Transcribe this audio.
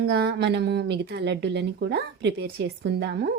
మనము మిగతా లడ్డూలని కూడా ప్రిపేర్ చేసుకుందాము.